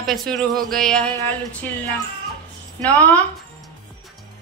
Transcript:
पे शुरू हो गया है आलू छीलना। नो।